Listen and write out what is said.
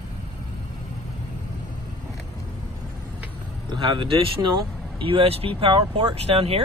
You'll have additional USB power ports down here.